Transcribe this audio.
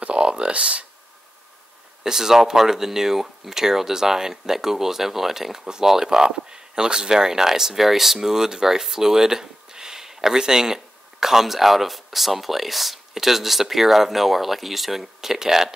With all of this. This is all part of the new material design that Google is implementing with Lollipop. It looks very nice, very smooth, very fluid. Everything comes out of someplace. It doesn't just appear out of nowhere like it used to in KitKat.